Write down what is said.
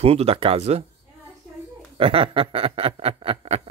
Fundo da casa. Eu acho que é o jeito.